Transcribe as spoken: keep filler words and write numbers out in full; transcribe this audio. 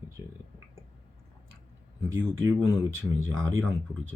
이제 미국 일본으로 치면 이제 아리랑 부르죠.